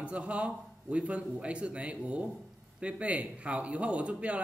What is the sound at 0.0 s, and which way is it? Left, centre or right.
Speech, centre.